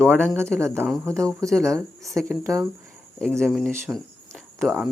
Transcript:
চুয়াডাঙ্গা জেলার দামুড়হুদা উপজেলার second term examination. তো আমি।